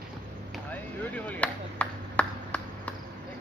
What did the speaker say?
Beautiful.